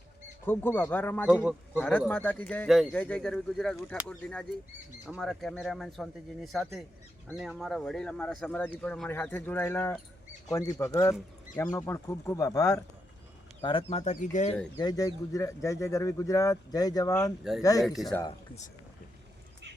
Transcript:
ખૂબ ખૂબ આભાર રમાજી. ખૂબ, ખૂબ, ખૂબ. ભારત માતા કી જય. જય. જય જય ગરવી ગુજરાત. હું ઠાકોર દિનાજી, અમારા કેમેરામેન શાંતિજીની સાથે અને અમારા વડીલ અમારા સમરાજી પણ અમારી સાથે જોડાયેલા, કોનજી ભગત, એમનો પણ ખૂબ ખૂબ આભાર. ભારત માતા કી જય. જય જય ગુજરાત, જય જય ગરવી ગુજરાત, જય જવાન, જય જય કિસાન. કિસાન.